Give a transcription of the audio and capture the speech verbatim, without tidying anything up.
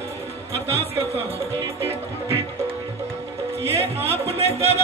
अरदास करता हूं। ये आपने कर।